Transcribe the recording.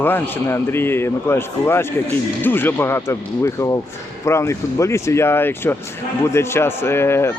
Луганщини Андрій Миколаївич Кулачко, який дуже багато виховав вправних футболістів. Я, якщо буде час,